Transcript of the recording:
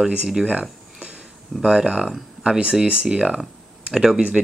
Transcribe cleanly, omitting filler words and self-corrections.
You do have. But obviously you see Adobe's